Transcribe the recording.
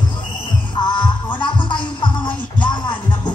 Wala po tayong pangangailangan na.